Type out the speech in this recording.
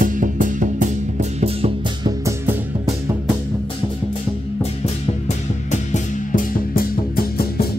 (no speech)